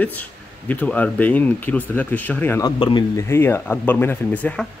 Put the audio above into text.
دي بتبقى 40 كيلو استهلاك للشهر، يعني أكبر من اللي هي أكبر منها في المساحة.